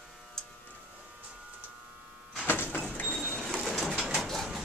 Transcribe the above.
(no speech)